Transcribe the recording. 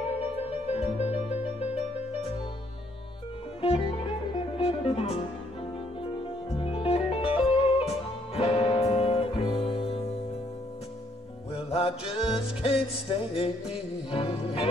Well, I just can't stay.